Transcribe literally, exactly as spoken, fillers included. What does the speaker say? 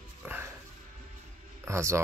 Huzzah.